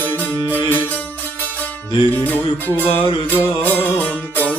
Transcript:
Derin uykulardan.